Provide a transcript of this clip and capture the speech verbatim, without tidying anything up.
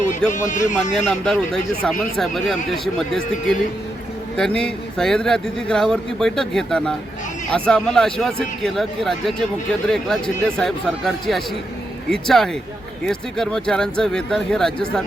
उद्योगमंत्री माननीय नामदार उदयजी सामंत साहेबांनी आमच्याशी मध्यस्थी केली. त्यांनी सह्याद्री अतिथीगृहावरती बैठक घेताना असं आम्हाला आश्वासित केलं की राज्याचे मुख्यमंत्री एकनाथ शिंदे साहेब सरकारची अशी इच्छा आहे, एस टी कर्मचाऱ्यांचं वेतन हे राज्य सरकार.